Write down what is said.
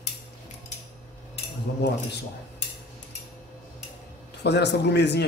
Mas vamos lá, pessoal. Tô fazendo essa grumezinha